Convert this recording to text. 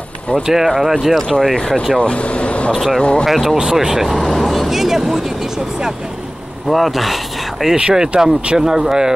Вот я ради этого и хотел это услышать. Неделя будет еще всякое. Ладно, еще и там